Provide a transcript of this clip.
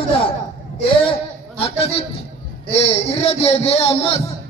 Akkasitti irra deebi'ee ammas.